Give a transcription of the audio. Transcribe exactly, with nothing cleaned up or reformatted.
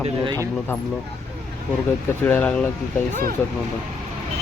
थांबलो, थांबलो, थांबलो. पोरगं इतकं चिडायला लागलं की काही सुचत नव्हतं.